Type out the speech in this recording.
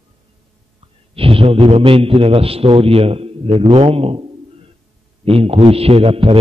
Ci sono dei momenti nella storia dell'uomo in cui c'è l'apparenza.